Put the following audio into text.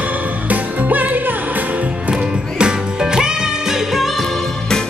Where you going? Hey, do you go?